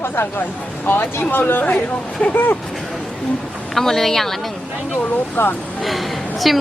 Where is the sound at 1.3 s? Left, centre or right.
Left.